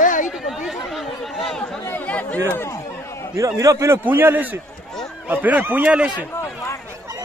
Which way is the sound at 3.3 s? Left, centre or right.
Right.